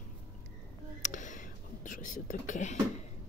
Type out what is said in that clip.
От щось таке.